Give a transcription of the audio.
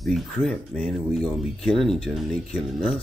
Be Crip, man, and we gonna be killing each other and they killing us.